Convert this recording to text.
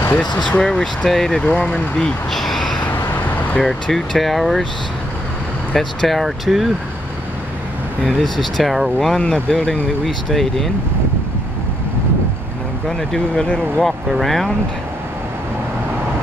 This is where we stayed at Ormond Beach. There are two towers. That's Tower 2. And this is Tower 1, the building that we stayed in. And I'm going to do a little walk around.